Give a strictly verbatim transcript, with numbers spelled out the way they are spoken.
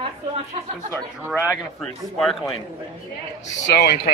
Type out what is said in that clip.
This is our dragon fruit sparkling. So incredible.